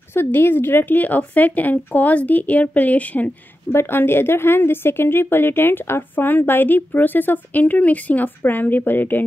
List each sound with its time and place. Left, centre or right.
0.1 s a woman's voice: left